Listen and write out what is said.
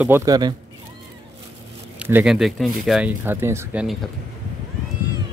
तो बहुत कर रहे हैं, लेकिन देखते हैं कि क्या ये खाते हैं इसको, क्या नहीं खाते।